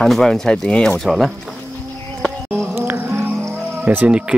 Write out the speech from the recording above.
खानु पायो भने सायद यहीँ आउँछ होला। यहाँ चाहिँ निकै।